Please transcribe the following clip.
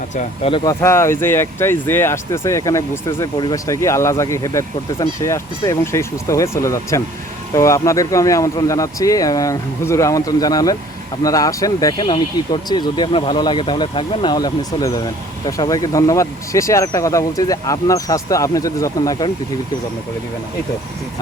আচ্ছা, তাহলে কথা ওই যে একটাই, যে আসতেছে এখানে বুঝতেছে পরিবেশটা কি, আল্লাহ যাকে হেদায়েত করতেছেন সে আসতেছে এবং সেই সুস্থ হয়ে চলে যাচ্ছেন। তো আপনাদেরকেও আমি আমন্ত্রণ জানাচ্ছি, হুজুর আমন্ত্রণ জানালেন, আপনারা আসেন, দেখেন আমি কি করছি, যদি আপনার ভালো লাগে তাহলে থাকবেন, না হলে আপনি চলে যাবেন। তো সবাইকে ধন্যবাদ। শেষে আরেকটা কথা বলছি যে আপনার স্বাস্থ্য আপনি যদি যত্ন না করেন পৃথিবীর কেউ যত্ন করে দিবে না, এই তো।